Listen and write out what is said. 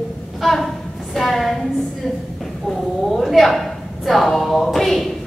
2、3、4、5、6，走臂。